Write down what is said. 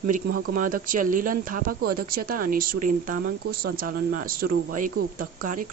मिरिक महकुमा अध्यक्ष लिलन थापाको अध्यक्षता अनि सुरेन तामाङको सञ्चालनमा सुरु भएको उक्त कार्यक्रम।